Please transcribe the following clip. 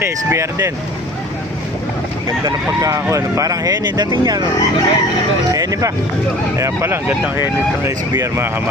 SBR din. Ganda ng pagkako. Ano? Parang Henny dating niya, no? Henny ba? Kaya pala, ang gandang Henny itong SBR, mga.